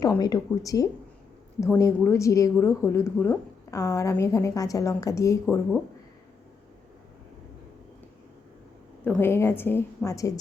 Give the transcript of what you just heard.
Tomato কুচি, ধনে গুঁড়ো, জিরে গুঁড়ো, হলুদ গুঁড়ো, আর আমি এখানে কাঁচা লঙ্কা দিয়েই করব। তো হয়ে গেছে মাছের।